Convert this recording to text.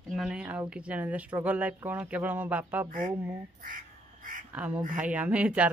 ମାନେ ଆଉ କିଛି ଜାଣିନାହାନ୍ତି ଷ୍ଟ୍ରଗଲ୍ ଲାଇଫ୍ କ'ଣ। କେବଳ ମୋ ବାପା, ବୋଉ, ମୁଁ ଆଉ ମୋ ଭାଇ, ଆମେ ଚାରି।